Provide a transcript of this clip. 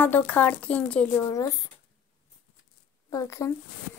Ronaldo kartı inceliyoruz. Bakın.